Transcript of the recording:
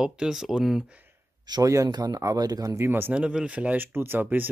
Ist und scheuern kann, arbeiten kann, wie man es nennen will. Vielleicht tut es auch ein bisschen.